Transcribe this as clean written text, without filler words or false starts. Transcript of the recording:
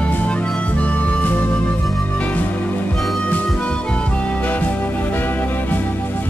(no speech)